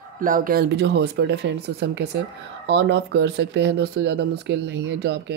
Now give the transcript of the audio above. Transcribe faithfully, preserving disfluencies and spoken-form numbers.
लाओ के भी जो हॉटस्पॉट है फ्रेंड्स उसे हम कैसे ऑन ऑफ कर सकते हैं। दोस्तों ज़्यादा मुश्किल नहीं है, जो आपके।